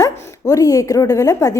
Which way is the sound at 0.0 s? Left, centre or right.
Left.